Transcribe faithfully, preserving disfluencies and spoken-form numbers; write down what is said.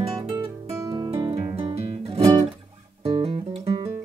(no speech)